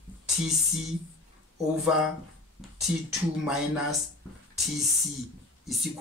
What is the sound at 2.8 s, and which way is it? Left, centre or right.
Speech, centre.